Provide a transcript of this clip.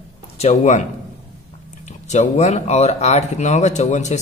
54, 54 और 8 कितना होगा, 54 6।